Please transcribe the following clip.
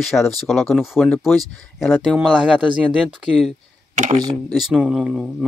Você coloca no forno depois, ela tem uma largatazinha dentro que depois isso não.